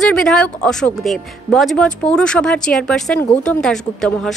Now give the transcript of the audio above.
বিধায়ক অশোক দেব, বজবজ পৌরসভার চেয়ারপারসন গৌতম দাশগুপ্ত মহাশয়।